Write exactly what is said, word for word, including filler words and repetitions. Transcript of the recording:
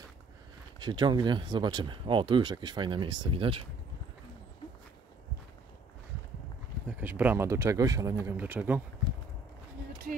Się ciągnie, zobaczymy. O, tu już jakieś fajne miejsce widać. Jakaś brama do czegoś, ale nie wiem do czego. Czy